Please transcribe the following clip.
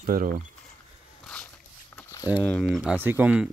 Pero así